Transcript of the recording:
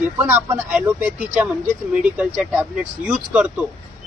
जे पण आपण ॲलोपॅथीच्या म्हणजेच मेडिकलच्या टॅबलेट्स यूज करतो.